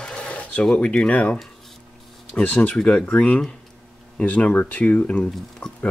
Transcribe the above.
So what we do now is, since we got green is number 2 and